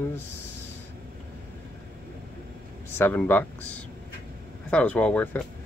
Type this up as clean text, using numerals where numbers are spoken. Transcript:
$7. I thought it was well worth it.